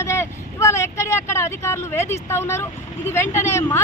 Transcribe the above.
ఇవాళ ఎక్కడి అక్కడ అధికారులు వేధిస్తూ ఉన్నారు. ఇది వెంటనే.